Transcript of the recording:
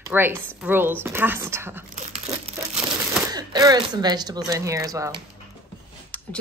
Rice, rolls, pasta. There are some vegetables in here as well.